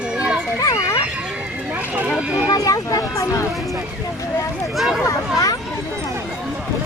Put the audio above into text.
Jazda.